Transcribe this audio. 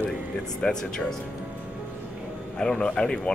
That's interesting. I don't know. I don't even want.